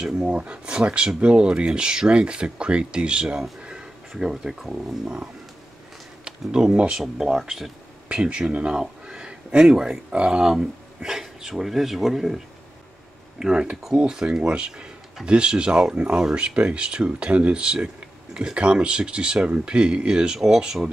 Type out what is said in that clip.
It more flexibility and strength to create these, I forget what they call them, little muscle blocks that pinch in and out. Anyway, it's what it is, what it is. All right, the cool thing was this is out in outer space too. Comet 67P is also